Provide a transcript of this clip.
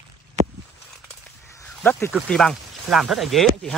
Đất thì cực kỳ bằng, làm rất là dễ anh chị ha.